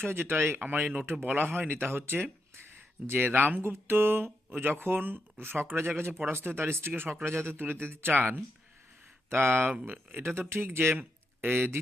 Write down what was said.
যেটা আমার এই নোটে বলা হয়নি তা হচ্ছে যে রামগুপ্ত যখন শকরাজার কাছে পরাস্ত হয়ে তার স্ত্রীকে শকরাজাতে তুলে দিতে চান, তা এটা তো ঠিক যে।